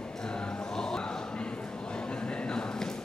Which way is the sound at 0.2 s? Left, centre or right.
Left.